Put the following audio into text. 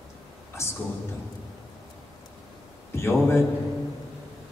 Ascolta. Piove.